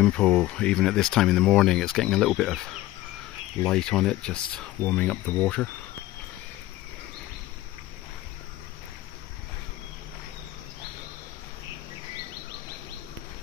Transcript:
Pool, even at this time in the morning, it's getting a little bit of light on it, just warming up the water.